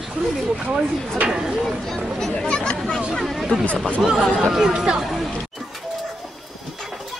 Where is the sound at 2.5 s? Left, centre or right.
Left.